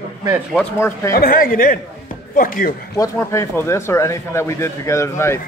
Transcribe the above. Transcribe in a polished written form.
Mitch, what's more painful? I'm hanging in. Fuck you. What's more painful, this or anything that we did together tonight?